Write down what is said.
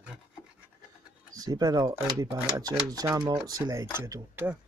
Sì, però ripara, cioè, diciamo, si legge tutto.